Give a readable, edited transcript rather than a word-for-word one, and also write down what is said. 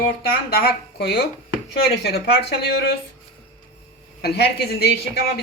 Yoğurttan daha koyu. Şöyle şöyle parçalıyoruz. Hani herkesin değişik ama.